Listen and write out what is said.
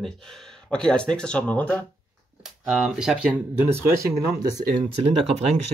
Nicht. Okay, als nächstes schaut mal runter. Ich habe hier ein dünnes Röhrchen genommen, das in den Zylinderkopf reingesteckt.